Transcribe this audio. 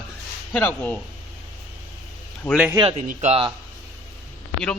해라고 원래 해야 되니까 이런.